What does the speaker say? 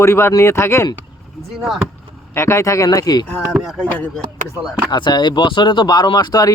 পরিবার নিয়ে থাকেন? জি না। একাই থাকেন নাকি? হ্যাঁ, আমি একাই থাকি, বেচালার। আচ্ছা, এই বছরে তো 12 মাস তো আর।